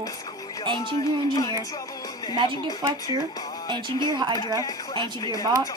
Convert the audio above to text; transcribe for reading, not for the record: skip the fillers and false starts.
Ancient Gear Engineer, Magic Deflector, Ancient Gear Hydra, Ancient Gear Box.